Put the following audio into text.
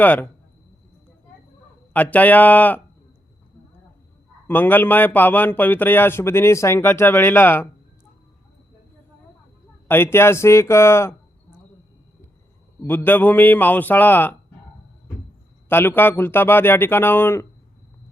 आजच्या या मंगलमय, पावन, पवित्र या शुभदिनी सायंकाळच्या वेळेला ऐतिहासिक बुद्धभूमी मावसाळा, तालुका खुलताबाद या ठिकाणाहून.